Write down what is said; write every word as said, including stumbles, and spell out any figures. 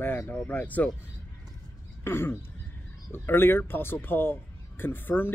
Land. All right. So earlier, Apostle Paul confirmed.